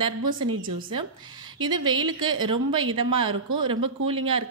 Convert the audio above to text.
தர்பூசணி ஜூஸு. இது வெயிலுக்கு ரொம்ப இதமாக இருக்கும், ரொம்ப கூலிங்காக.